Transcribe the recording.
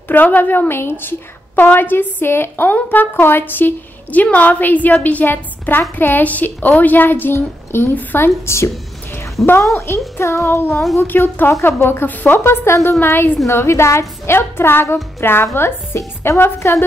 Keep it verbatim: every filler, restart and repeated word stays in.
Provavelmente pode ser um pacote de móveis e objetos para creche ou jardim infantil. Bom, então, ao longo que o Toca Boca for postando mais novidades, eu trago pra vocês. Eu vou ficando